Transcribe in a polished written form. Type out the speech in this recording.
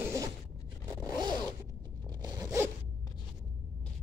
(no speech)